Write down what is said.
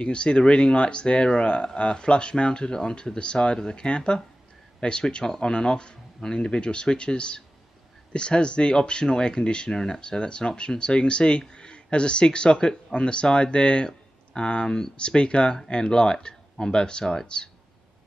You can see the reading lights there are flush mounted onto the side of the camper. They switch on and off on individual switches. This has the optional air conditioner in it, so that's an option. So you can see it has a SIG socket on the side there, speaker and light on both sides.